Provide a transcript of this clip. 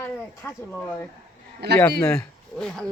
কি আপনি?